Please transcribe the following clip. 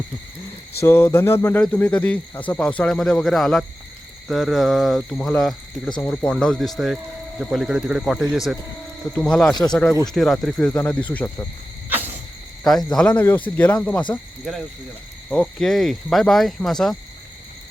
So धन्यवाद मंडळी. तुम्ही कधी असं पावसाळ्यामध्ये वगैरे आलात तर तुम्हाला तिकडे समोर पॉन्ड हाऊस दिसतंय, त्याच्या पलीकडे तिकडे कॉटेजेस आहेत, तर तुम्हाला अशा सगळ्या गोष्टी रात्री फिरताना दिसू शकतात. काय झाला ना व्यवस्थित? गेला ना तो मासा? गेला, व्यवस्थित गेला. Okay, bye bye मासा.